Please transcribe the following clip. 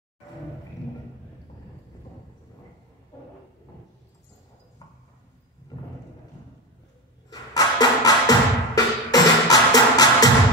(no speech)